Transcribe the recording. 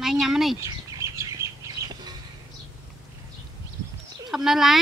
ឯងញ៉ាំនេះឈប់នៅឡា។